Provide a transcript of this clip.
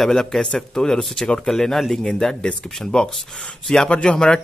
Level up कह सकते हो, जरूर से चेकआउट कर लेना, link in the description box. So यहाँ पर जो हमारा